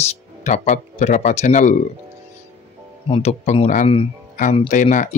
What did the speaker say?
Dapat berapa channel untuk penggunaan antena.